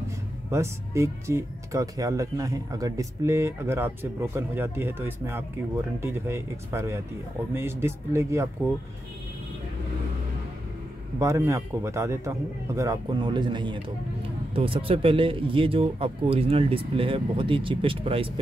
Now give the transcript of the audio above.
बस एक चीज़ का ख्याल रखना है, अगर डिस्प्ले आपसे ब्रोकन हो जाती है तो इसमें आपकी वारंटी जो है एक्सपायर हो जाती है। और मैं इस डिस्प्ले की आपको बारे में आपको बता देता हूँ, अगर आपको नॉलेज नहीं है तो। सबसे पहले ये जो आपको ओरिजिनल डिस्प्ले है बहुत ही चीपेस्ट प्राइस पे।